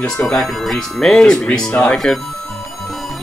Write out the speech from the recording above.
Just go back and restock. Maybe I could.